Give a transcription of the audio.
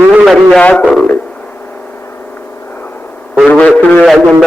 மரியா குழந்தை. ஒரு வயசுல ஐயன்.